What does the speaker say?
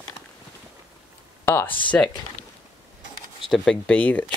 Ah, sick. Just a big bee that